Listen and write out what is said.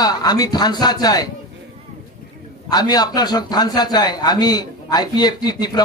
আমি thansa চাই, আমি আপনার সঙ্গে thansa চাই, আমি IPFT Tipra.